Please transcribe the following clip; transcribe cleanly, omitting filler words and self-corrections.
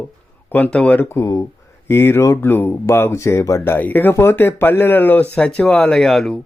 కొంతవరకు ఈ రోడ్లు బాగు చేయబడ్డాయి. ఇకపోతే పల్లెలలో సచివాలయాలు,